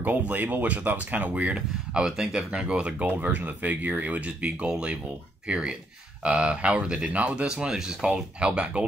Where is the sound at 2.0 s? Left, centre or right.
Centre.